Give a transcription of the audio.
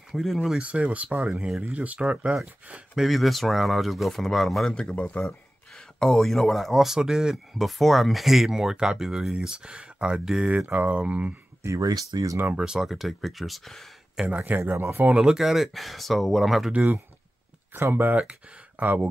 We didn't really save a spot in here. Do you just start back? Maybe this round I'll just go from the bottom. I didn't think about that. Oh, you know what I also did? Before I made more copies of these, I did erase these numbers so I could take pictures. And I can't grab my phone to look at it. So what I'm gonna have to do, come back. I will